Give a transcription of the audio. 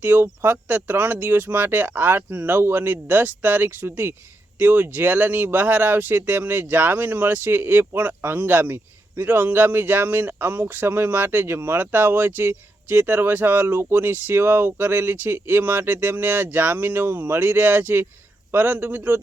તેઓ ફક્ત 3 દિવસ માટે 8, 9 અને 10 તારીખ સુધી તેઓ જેલની બહાર આવશે, તેમને જામીન મળશે, એ પણ હંગામી. મિત્રો, હંગામી જામીન અમુક સમય માટે જ મળતા હોય છે. ચૈતર વસાવા લોકોની સેવાઓ કરેલી છે એ માટે તેમને આ જામીનો મળી રહ્યા છે. પરંતુ મિત્રો,